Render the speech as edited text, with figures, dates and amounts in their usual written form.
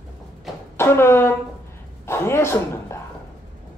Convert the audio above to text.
to는 뒤에 숨는다.